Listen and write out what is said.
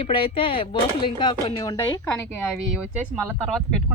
ఇప్పుడైతే బోకులు ఇంకా కొన్ని ఉన్నాయి, కానీ అవి వచ్చేసి మళ్ళీ తర్వాత పెట్టుకుంటాం.